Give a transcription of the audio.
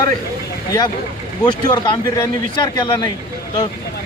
या गोष्टीवर गांभीर्याने विचार केला नाही तर.